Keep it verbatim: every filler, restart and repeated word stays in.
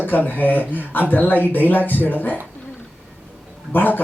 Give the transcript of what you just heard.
ಹೇ ಅಂತೆಲ್ಲ ಈ ಡೈಲಾಗ್ಸ್ ಹೇಳಿದ್ರೆ ಬಹಳ.